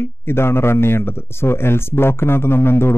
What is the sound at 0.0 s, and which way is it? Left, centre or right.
Speech, left.